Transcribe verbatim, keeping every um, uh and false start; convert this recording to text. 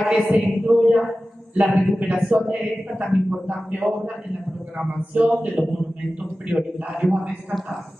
Que se incluya la recuperación de esta tan importante obra en la programación de los monumentos prioritarios a rescatar.